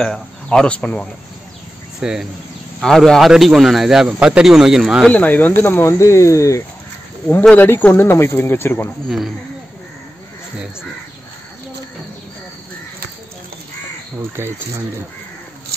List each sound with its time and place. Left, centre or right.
0.0 s speech: centre
2.0 s cricket: centre
2.8 s speech: centre
5.1 s speech: left
5.6 s speech: left
7.5 s speech: left
14.3 s speech: right